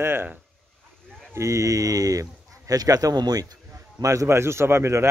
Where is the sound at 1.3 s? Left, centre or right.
Right.